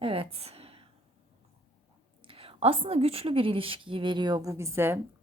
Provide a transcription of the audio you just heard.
Evet. Aslında güçlü bir ilişkiyi veriyor bu bize.